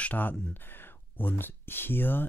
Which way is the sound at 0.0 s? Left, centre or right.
Left.